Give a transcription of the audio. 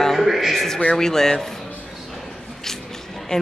This is where we live. And